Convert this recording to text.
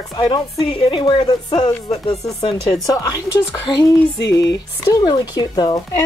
I don't see anywhere that says that this is scented, so I'm just crazy. Still really cute though.